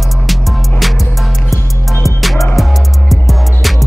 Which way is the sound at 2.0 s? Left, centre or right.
Centre.